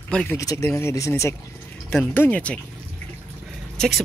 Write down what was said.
Balik lagi cek dengan saya di sini cek. Tentunya cek. Cek.